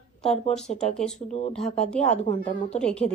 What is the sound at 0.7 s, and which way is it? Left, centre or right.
Speech, left.